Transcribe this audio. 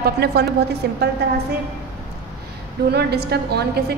आप अपने फ़ोन में बहुत ही सिंपल तरह से do not disturb on कैसे।